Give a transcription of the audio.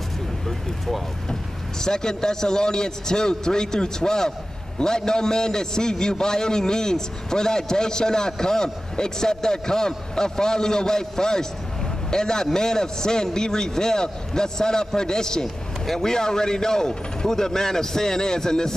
2, 3 through 12. 2 Thessalonians 2, 3 through 12. Let no man deceive you by any means, for that day shall not come, except there come a falling away first, and that man of sin be revealed, the son of perdition. And we already know who the man of sin is in this.